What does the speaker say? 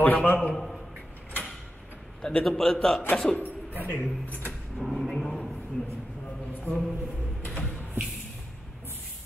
Kawan abang aku. Tak ada tempat letak kasut. Tak ada. Tengok.